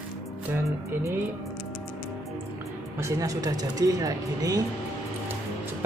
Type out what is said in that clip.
Dan ini mesinnya sudah jadi kayak gini.